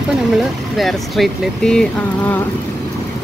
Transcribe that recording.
അപ്പോൾ നമ്മൾ വേറെ സ്ട്രീറ്റിലെത്തി.